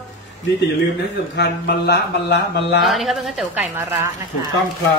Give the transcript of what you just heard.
นี่แต่อย่าลืมนะที่สำคัญมันละมันละมันละ อันนี้เขาเป็นก๋วยเตี๋ยวไก่มะระนะคะ ถูกต้องครับ